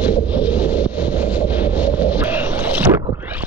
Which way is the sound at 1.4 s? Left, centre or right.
Centre.